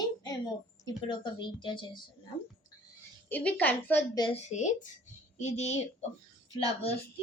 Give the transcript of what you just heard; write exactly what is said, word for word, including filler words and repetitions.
మేము ఇప్పుడు ఒక వీడియో చేస్తున్నాం. ఇవి కంఫర్ట్ బెడ్షీట్స్. ఇది ఫ్లవర్స్.